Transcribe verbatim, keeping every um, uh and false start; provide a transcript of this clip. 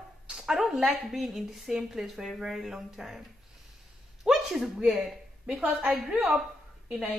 I don't like being in the same place for a very long time, which is weird because I grew up in Nigeria.